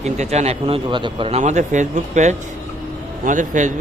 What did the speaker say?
কিনতে চান এখনও যোগাযোগ করেন। আমাদের ফেসবুক পেজ, আমাদের ফেসবুক।